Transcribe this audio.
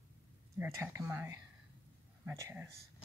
You're attacking my chest.